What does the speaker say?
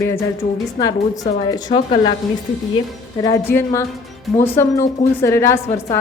2024ના રોજ સવારે 6 કલાકની સ્થિતિએ રાજ્યમાં મોસમનો કુલ સરેરાશ વરસાદ.